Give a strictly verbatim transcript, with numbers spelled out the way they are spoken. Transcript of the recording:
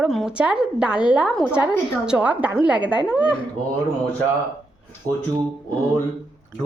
মোচার ডালনা, মোচার চপ দারুণ লাগে, তাই না? থোড়, মোচা, কচু, ওল।